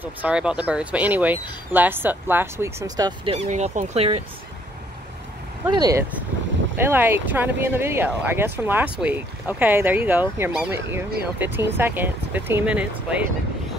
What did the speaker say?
I'm sorry about the birds. But anyway, last week some stuff didn't ring up on clearance. Look at this. They like trying to be in the video, I guess from last week. Okay, there you go. Your moment, you know, 15 seconds, 15 minutes. Wait.